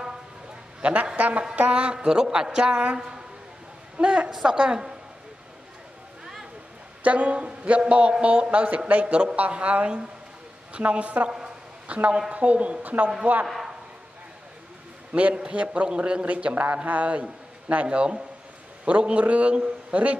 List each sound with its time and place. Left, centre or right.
1.1 s a man's voice: right
2.0 s a man's voice: centre
7.0 s a man's voice: right
9.0 s a man's voice: right
15.1 s a man's voice: right